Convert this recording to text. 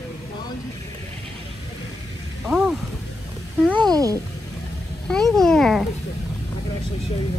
Oh, hi. Hi there. I can actually show you.